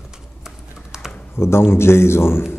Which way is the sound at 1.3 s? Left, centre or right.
Left.